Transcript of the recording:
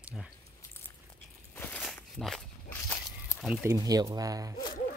Đó. Anh tìm hiểu và.